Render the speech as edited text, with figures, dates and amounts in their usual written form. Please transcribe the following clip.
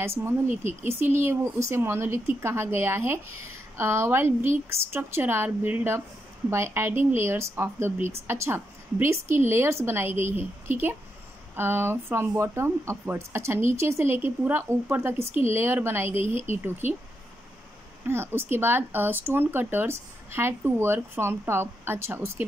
As monolithic, इसीलिए वो उसे मोनोलिथिक कहा गया है। While brick structure are build up by adding layers of the bricks. अच्छा, ब्रिक्स की लेयर्स बनाई गई है, ठीक है, from bottom upwards. अच्छा, नीचे से लेके पूरा ऊपर तक इसकी लेयर बनाई गई है ईंटों की। उसके बाद stone cutters had to work from top. अच्छा, उसके